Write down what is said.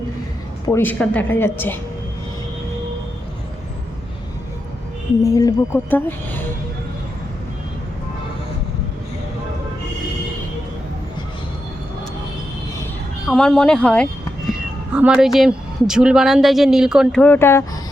পরিষ্কার দেখা যাচ্ছে। মেলবো কোথায়? আমার মনে হয় আমার ওই যে ঝুল বারান্দায় যে নীলকণ্ঠটা।